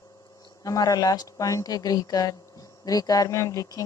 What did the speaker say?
हमारा last point है गृह कार्य। गृह कार्य में हम लिखेंगे।